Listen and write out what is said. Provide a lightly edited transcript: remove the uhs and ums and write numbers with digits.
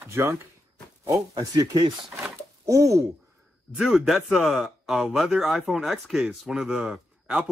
Junk. Oh, I see a case. Ooh, dude, that's a leather iPhone X case. One of the Apple.